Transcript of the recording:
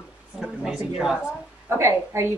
Took amazing shots. Okay, are you